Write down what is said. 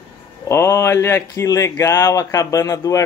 Olha que legal a cabana do